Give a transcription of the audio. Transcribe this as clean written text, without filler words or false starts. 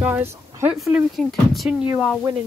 Guys, hopefully we can continue our winning.